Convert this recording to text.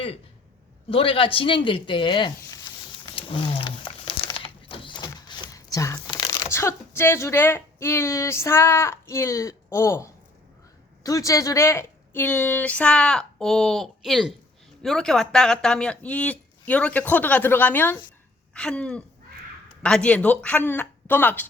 노래가 진행될 때에 자, 첫째 줄에 1, 4, 1, 5, 둘째 줄에 1, 4, 5, 1 요렇게 왔다 갔다 하면 요렇게 코드가 들어가면 한 마디에 한 도막.